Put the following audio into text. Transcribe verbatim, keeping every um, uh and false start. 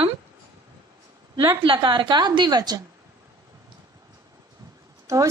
लट लकार का द्विवचन। तो।